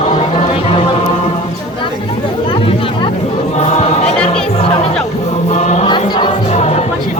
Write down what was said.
সামনে যাও।